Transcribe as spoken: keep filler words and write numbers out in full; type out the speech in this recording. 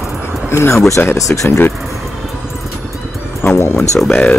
I wish I had a six hundred. I want one so bad.